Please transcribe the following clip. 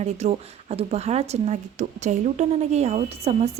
ಮಾಡಿದರು. ಅದು ಬಹಳ ಚೆನ್ನಾಗಿತ್ತು. ಜೈಲೂಟ ನನಗೆ ಯಾವುದೇ ಸಮಸ್ಯೆ.